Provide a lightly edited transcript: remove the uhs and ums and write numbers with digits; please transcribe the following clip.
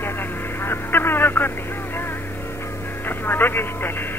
上がり、とっても喜んでいるんです。私もデビューして。